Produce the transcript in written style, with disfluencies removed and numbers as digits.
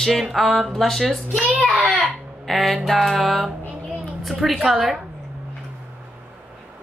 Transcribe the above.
Blushes. And it's a pretty color.